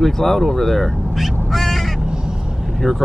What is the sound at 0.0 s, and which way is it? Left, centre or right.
Speech, centre.